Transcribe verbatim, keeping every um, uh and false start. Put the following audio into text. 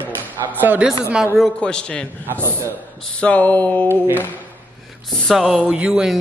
So this is my real question. I fucked up. So, Yeah. so you and